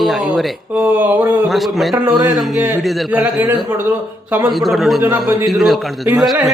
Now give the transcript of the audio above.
ಇವರೇ ಅವರು mask man. ಈ ಮಟ್ಟಣ್ಣವರೇ ನಮಗೆ ಇದೆಲ್ಲ ವಿಡಿಯೋದಲ್ಲಿ ಕಾಣ್ತಾ ಇರೋದು. ಗೈಡೆನ್ಸ್ ಮಾಡಿದ್ರು. ಸಂಬಂಧಪಟ್ಟ ಮೂರು ಜನ ಬಂದಿದ್ರು. ಟಿವಿದಲ್ಲಿ ಕಾಣ್ತದೆ. ಇವೆಲ್ಲ.